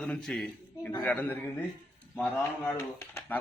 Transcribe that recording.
నుంచి ఇంటికి రావడం జరిగింది. మా రాము గారు.